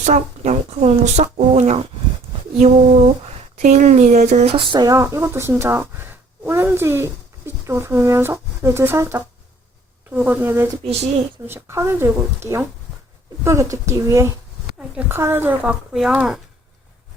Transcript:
그냥 그건 못 샀고 그냥 2호 데일리 레드를 샀어요. 이것도 진짜 오렌지 빛도 돌면서 레드 살짝 돌거든요. 레드빛이. 잠시 칼을 들고 올게요. 예쁘게 뜯기 위해 이렇게 칼을 들고 왔고요.